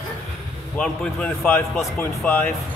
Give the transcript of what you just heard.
1.25 plus 0.5.